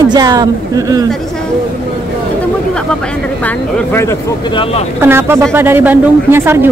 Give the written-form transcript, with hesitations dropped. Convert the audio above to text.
Jam. Tadi saya ketemu juga bapak yang dari Bandung. Kenapa bapak dari Bandung nyasar juga?